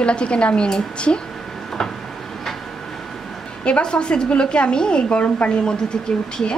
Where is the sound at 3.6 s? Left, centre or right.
Centre.